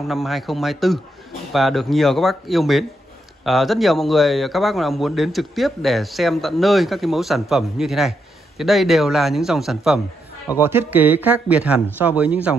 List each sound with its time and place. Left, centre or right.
0.1 s a man's voice: centre